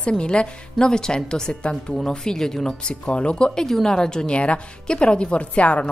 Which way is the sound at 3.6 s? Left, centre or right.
Centre.